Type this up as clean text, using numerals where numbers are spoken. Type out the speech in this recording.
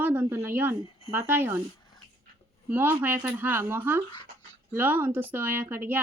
দন্ত নয়ন, বাতায়ন। ম হয়াকার হা, মহা। ল অন্তস্থ অয়াকার ইয়া।